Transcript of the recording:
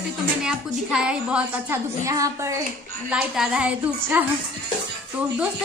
तो मैंने आपको दिखाया ही बहुत अच्छा धूप, यहाँ पर लाइट आ रहा है धूप का। तो दोस्तों।